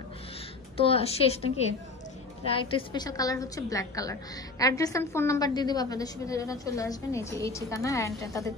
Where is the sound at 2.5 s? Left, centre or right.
Centre.